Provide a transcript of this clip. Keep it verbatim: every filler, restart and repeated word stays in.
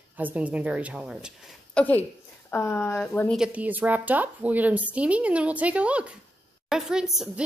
Husband's been very tolerant. Okay, uh, let me get these wrapped up. We'll get them steaming and then we'll take a look. Reference this.